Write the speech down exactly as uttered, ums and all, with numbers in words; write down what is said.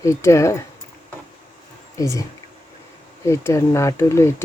এটা এই যে এটা নাট হলো এটা।